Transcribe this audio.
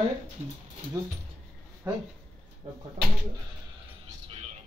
Juice है, अब खत्म हो गया।